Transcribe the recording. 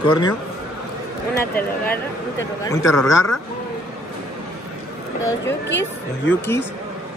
Corneo. Una terrogarra, un terrogarra. Un terrorgarra. Dos yukis. Dos yukis.